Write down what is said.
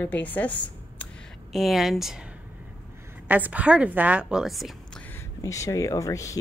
Basis. And as part of that, well, let's see. Let me show you over here.